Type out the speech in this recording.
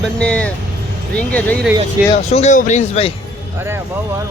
બંને રિંગે જઈ રહ્યા છીએ. શું કેવું પ્રિન્સભાઈ? અરે, બહુ સારું.